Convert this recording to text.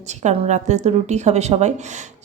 কারণ রাত্রে তো রুটি খাবে সবাই।